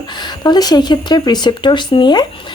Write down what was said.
তাহলে সেই ক্ষেত্রে প্রিসেপ্টরস নিয়ে।